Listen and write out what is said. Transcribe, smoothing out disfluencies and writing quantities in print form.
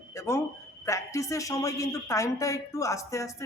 এবং প্র্যাকটিসের সময় কিন্তু টাইমটা একটু আস্তে আস্তে।